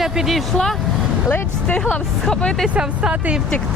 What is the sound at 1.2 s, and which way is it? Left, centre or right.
Speech, centre.